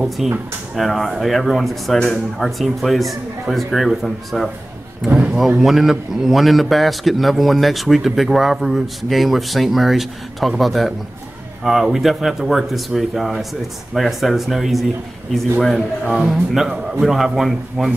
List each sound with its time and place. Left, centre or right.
0.2 s a man's voice: centre
5.0 s speech: centre
5.6 s a man's voice: centre
16.1 s a man's voice: centre